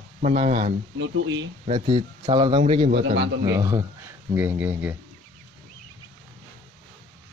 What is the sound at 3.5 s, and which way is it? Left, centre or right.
Speech, centre.